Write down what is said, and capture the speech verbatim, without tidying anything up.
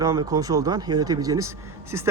Ve konsoldan yönetebileceğiniz sistem.